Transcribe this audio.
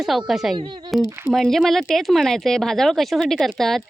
सावकाश आई. म्हणजे मला तेच म्हणायचं आहे, भाजावळ कशासाठी करतात?